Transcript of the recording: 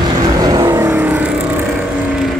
(no speech)